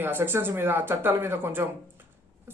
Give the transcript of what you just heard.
Sections మీద, ఆ చట్టాల మీద కొంచెం.